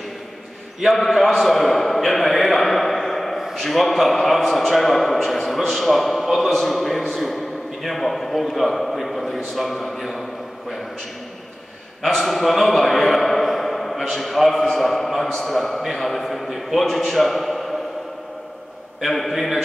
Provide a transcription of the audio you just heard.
I ja bih kazao, evo, jedna era života Hafiza Čajlakovića je završila, odlazi u penziju i njemu, ako Bog da, pripadaju sva ta djela koja učini. Nastupa nova era našeg hafiza, magistra Nihada Efendije Hodžića. Evo, prije nego